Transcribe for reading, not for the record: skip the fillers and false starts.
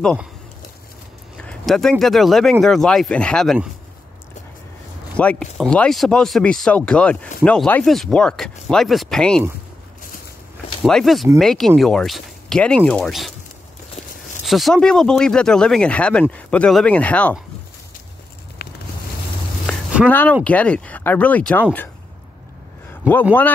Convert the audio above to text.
That think that they're living their life in heaven. Like, life's supposed to be so good. No, life is work. Life is pain. Life is making yours, getting yours. So some people believe that they're living in heaven, but they're living in hell. And I don't get it. I really don't. What one